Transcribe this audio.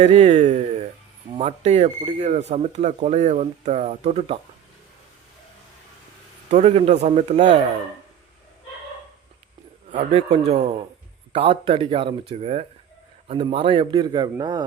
ஏறி மட்டையை பிடிக்கிற சமயத்தில் கொலையை வந்து தொட்டுட்டான். தொடுகின்ற சமயத்தில் அப்படியே கொஞ்சம் காற்று அடிக்க ஆரம்பிச்சுது. அந்த மரம் எப்படி இருக்குது அப்படின்னா,